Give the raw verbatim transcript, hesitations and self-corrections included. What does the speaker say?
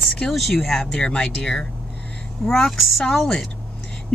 Skills you have there, my dear. Rock solid.